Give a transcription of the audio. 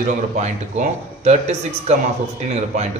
0ங்கிற பாயிண்ட்டுக்கும் 36, 15ங்கிற பாயிண்ட்டுக்கும்.